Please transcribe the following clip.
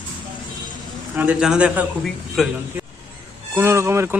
আমাদের জানা দেখা খুবই প্রয়োজন। কোনো রকমের কোনো।